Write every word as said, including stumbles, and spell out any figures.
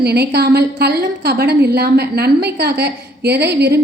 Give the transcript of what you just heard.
நினைக்காமல் கள்ளம் கபடம் இல்லாம நன்மைக்காக எதை விரும்பி.